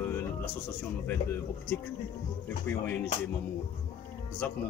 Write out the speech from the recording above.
L'association Nouvelle Optique et puis ONG Mamour. Zaho.